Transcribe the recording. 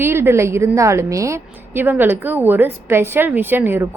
ஃபீல்டில் இருந்தாலுமே இவங்களுக்கு ஒரு ஸ்பெஷல் விஷன் இருக்கும்.